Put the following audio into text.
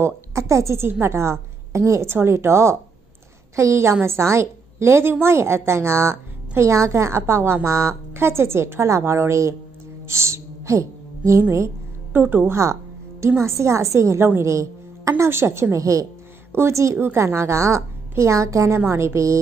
အသက်ကြီးကြီးမှတ်တာအငယ်အချောလေးတော့ခရီးရောက်မဆိုင်လေသူမရဲ့အတန်ကဖျားကန်းအပေါက်ဝမှာခက်ကြက်ကြက်ထွက်လာပါတော့တယ်။ရှ်ဟေးငင်းတွေတိုးတိုးဟာဒီမှာဆရာအစင်ရင်လုံနေတယ်အနောက်ရှက်ဖြစ်မယ်ဟဲ့။ဦးကြီးဦးကန်လာကဖျားကန်းထဲမှာနေပြီး။